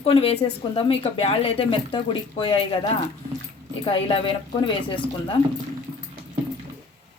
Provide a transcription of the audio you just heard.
కొని వేసేసుకుందాం. ఇక బ్యాళ్ళు అయితే మెత్తగా ఉడికిపోయాయి కదా, ఇక ఇలా వెనుక్కొని వేసేసుకుందాం.